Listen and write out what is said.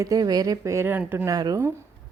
అయితే వేరే పేరు అంటున్నారు.